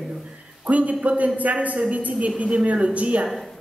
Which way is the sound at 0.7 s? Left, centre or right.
Right.